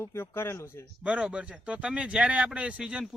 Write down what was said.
ઉપયોગ કરેલો છે. બરોબર છે. તો તમે જ્યારે આપણે સીઝન